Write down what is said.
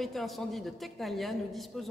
Sécurité incendie de Tecnalia, nous disposons